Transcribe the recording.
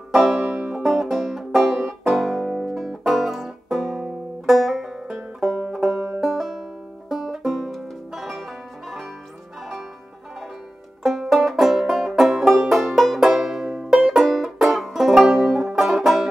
(no speech)